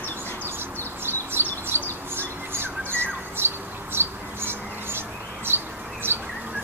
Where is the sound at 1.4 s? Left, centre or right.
Right.